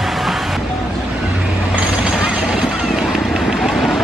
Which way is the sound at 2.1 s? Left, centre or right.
Right.